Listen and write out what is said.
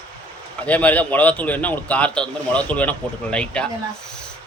அதே மாதிரி தான் மிளகாத்தூள் வேணுன்னா உங்களுக்கு காரத்துக்கு தகுந்த மாதிரி மிளகாத்தூள் வேணால் போட்டுக்கலாம் லைட்டாக.